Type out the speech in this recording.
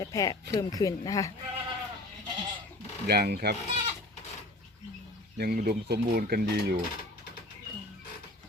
แพะเพิ่มขึ้นนะคะ ยังครับ ยังอุดมสมบูรณ์กันดีอยู่